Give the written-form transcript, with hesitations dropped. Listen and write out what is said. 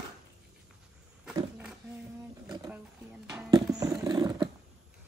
ពៀនហើយ កូនពៅពៀនហើយ។